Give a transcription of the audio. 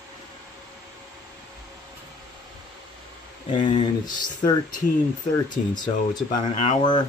And it's 13:13, so it's about an hour.